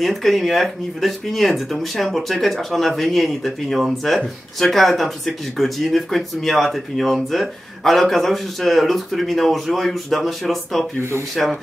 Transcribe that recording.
Klientka nie miała jak mi wydać pieniędzy, to musiałem poczekać, aż ona wymieni te pieniądze. Czekałem tam przez jakieś godziny, w końcu miała te pieniądze, ale okazało się, że lód, który mi nałożyła, już dawno się roztopił, to musiałem.